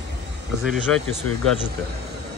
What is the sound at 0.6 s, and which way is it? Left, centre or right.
Speech, centre.